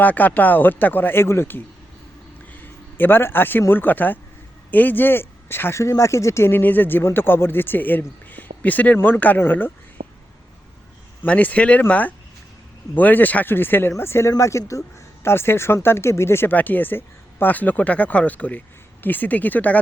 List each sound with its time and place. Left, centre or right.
0.0 s speech: left
2.5 s a sound: left
3.7 s speech: left
11.2 s speech: centre